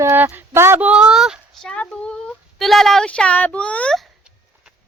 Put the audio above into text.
बाबू. शाबू. तुला लावू शाबू.